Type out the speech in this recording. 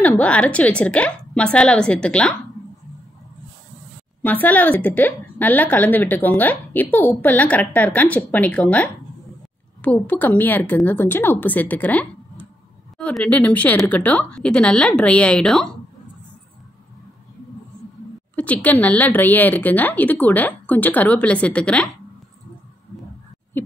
நம்ம அரைச்சி வச்சுருக்க மசாலாவை சேர்த்துக்கலாம். மசாலாவை சேர்த்துட்டு நல்லா கலந்து விட்டுக்கோங்க. இப்போ உப்பெல்லாம் கரெக்டாக இருக்கான்னு செக் பண்ணிக்கோங்க. இப்போ உப்பு கம்மியாக இருக்குங்க, கொஞ்சம் நான் உப்பு சேர்த்துக்கிறேன். ஒரு 2 நிமிஷம் இருக்கட்டும். இது நல்லா ட்ரை ஆகிடும். இப்போ சிக்கன் நல்லா ட்ரை ஆகிருக்குங்க. இது கூட கொஞ்சம் கருவேப்பிலை சேர்த்துக்கிறேன்.